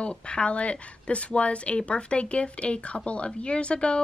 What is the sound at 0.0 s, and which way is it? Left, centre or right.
A woman's voice, left.